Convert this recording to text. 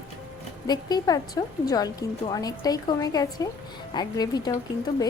দেখতেই পাচ্ছ জল কিন্তু অনেকটাই কমে গেছে আর গ্রেভিটাও কিন্তু বেশ।